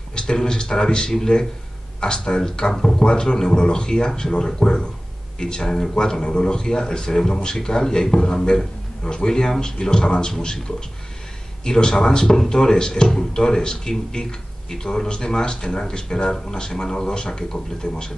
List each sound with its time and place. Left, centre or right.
0.1 s speech: centre
11.6 s speech: centre